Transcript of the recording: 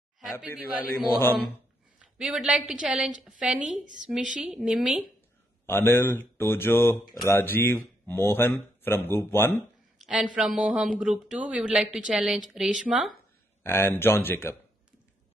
Happy Diwali, Moham. We would like to challenge Fanny, Smishi, Nimmi, Anil, Tojo, Rajiv, Mohan from Group 1. And from Moham Group 2, we would like to challenge Reshma and John Jacob.